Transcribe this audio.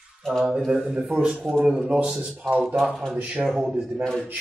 In the first quarter, the losses piled up and the shareholders demanded